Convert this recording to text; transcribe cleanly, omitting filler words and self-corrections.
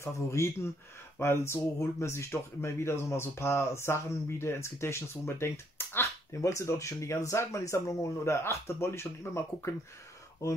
Favoriten, weil so holt man sich doch immer wieder so mal so ein paar Sachen wieder ins Gedächtnis, wo man denkt, ach, den wolltest du doch schon die ganze Zeit mal in die Sammlung holen oder ach, das wollte ich schon immer mal gucken. Und